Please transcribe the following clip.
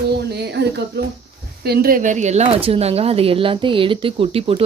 Phone, அதுக்கப்புறம் pen driver எல்லாம் வச்சுருந்தாங்க. அதை எல்லாத்தையும் எடுத்து கொட்டி போட்டு.